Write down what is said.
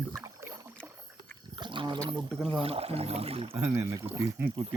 നല്ല മുട്ടിക്കുന്ന സാധനം. എന്നെ കുത്തി കുത്തി.